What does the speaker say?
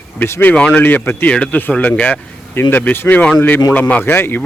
பிஸ்மி வானொலியை பற்றி எடுத்து சொல்லுங்கள். இந்த பிஸ்மி வானொலி மூலமாக.